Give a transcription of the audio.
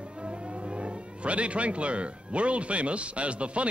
Freddie Trenkler, world famous as the funny